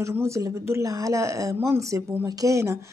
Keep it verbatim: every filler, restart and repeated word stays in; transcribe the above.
الرموز اللي بتدل على منصب ومكانة.